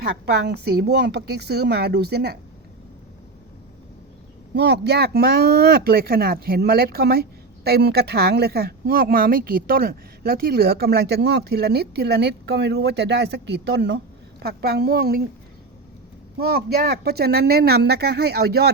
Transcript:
ผักปลังสีม่วงป้ากิ๊กซื้อมาดูซิเนี่ย งอกยากมากเลยขนาดเห็นเมล็ดเขาไหมเต็มกระถางเลยค่ะ งอกมาไม่กี่ต้น แล้วที่เหลือกำลังจะงอกทีละนิดทีละนิดก็ไม่รู้ว่าจะได้สักกี่ต้นเนาะผักปลังม่วงนี่ งอกยากเพราะฉะนั้นแนะนำนะคะ ให้เอายอด